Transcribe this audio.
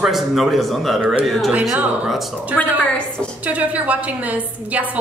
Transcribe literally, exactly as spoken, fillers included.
Surprised nobody has done that already. Yeah, I know. Bratz doll. We're the first. JoJo, if you're watching this, yes, we'll